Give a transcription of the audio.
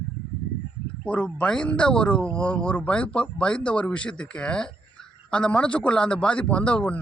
ஒரு பயந்த ஒரு விஷயத்துக்கு அந்த மனசுக்குள்ளே அந்த பாதிப்பு வந்த உடனே.